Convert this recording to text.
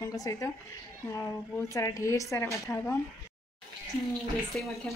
ସହିତ ଆଉ ବହୁତ ସାରା ଢେର ସାରା କଥା ହେବା। ମୁଁ ରୋଷେଇ ମଧ୍ୟ।